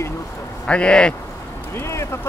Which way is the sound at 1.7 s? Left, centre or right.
Left.